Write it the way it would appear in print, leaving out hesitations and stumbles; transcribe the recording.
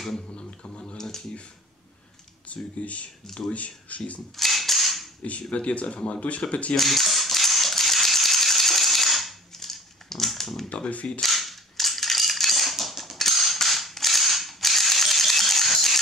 Drin und damit kann man relativ zügig durchschießen. Ich werde jetzt einfach mal durchrepetieren. Ja, kann man Double Feed.